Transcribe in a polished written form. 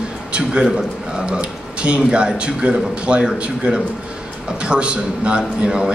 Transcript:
Too good of a team guy, too good of a player, too good of a person, not, you know,